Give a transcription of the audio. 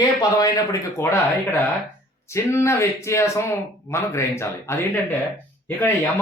పదం అయినప్పటికీ కూడా ఇక్కడ చిన్న వ్యత్యాసం మనం గ్రహించాలి. అదేంటంటే ఇక్కడ యమ.